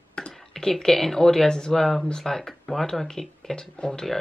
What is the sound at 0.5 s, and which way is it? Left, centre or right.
Speech, centre.